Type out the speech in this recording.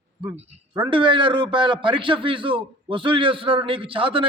2000 రూపాయల పరీక్ష ఫీజు వసూలు చేస్తున్నారు. నీకు చేతన.